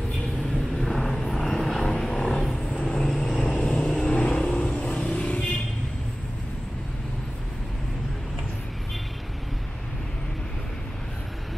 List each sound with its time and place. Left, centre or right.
0.7 s vehicle: centre
2.5 s vehicle: centre